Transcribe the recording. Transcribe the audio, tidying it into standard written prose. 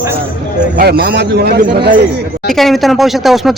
अरे मामा. ठिकाणी मित्रांनो पाहू शकता वसमत.